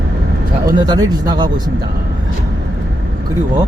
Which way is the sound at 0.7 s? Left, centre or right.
Centre.